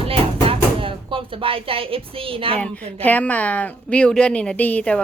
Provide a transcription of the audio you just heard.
แล้วซะ เพื่อความสบายใจ FC นำ แม่น เพิ่นก็ แถมมาวิวเดือนนี้น่ะดี แต่ว่